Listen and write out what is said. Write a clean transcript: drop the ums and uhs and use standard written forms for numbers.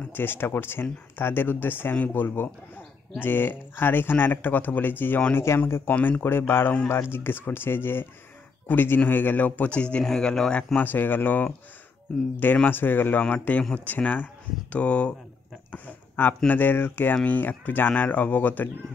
চেষ্টা করছেন, তাদের উদ্দেশ্যে আমি বলবো যে, আর এখানে আরেকটা কথা বলেছি যে অনেকে আমাকে কমেন্ট করে বারংবার জিজ্ঞেস করছে যে 20 দিন হয়ে গেল, 25 দিন হয়ে গেল, 1 মাস হয়ে গেল, 1.5 মাস হয়ে গেল, আমার টেম হচ্ছে না। তো আপনাদেরকে আমি একটু জানার অবগত।